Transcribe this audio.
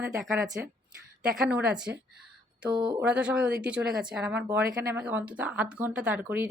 দেখার আছে, দেখানোর আছে। তো ওরা তো সবাই ওদিক দিয়ে চলে গেছে, আর আমার বর এখানে আমাকে অন্তত আধ ঘন্টা দাঁড় করিয়ে।